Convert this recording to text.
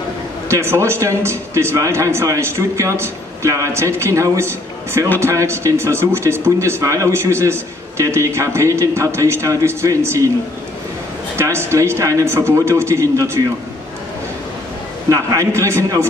Der Vorstand des Waldheimvereins Stuttgart, Clara Zetkin-Haus, verurteilt den Versuch des Bundeswahlausschusses, der DKP den Parteistatus zu entziehen. Das gleicht einem Verbot durch die Hintertür. Nach Angriffen auf